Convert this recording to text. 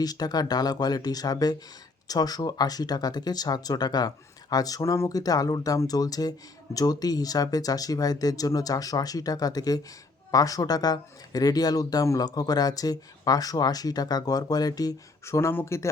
টাকা, ডালা কোয়ালিটি হিসাবে 680 টাকা থেকে 700 টাকা। আজ সোনামুখীতে আলুর দাম চলছে জ্যোতি হিসাবে চাষি ভাইদের জন্য 480 টাকা থেকে 500 টাকা। রেডি আলুর দাম লক্ষ্য করা আছে 580 টাকা গড় কোয়ালিটি। সোনামুখীতে।